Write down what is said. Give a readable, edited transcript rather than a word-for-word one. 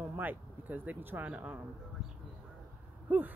Mic because they be trying to,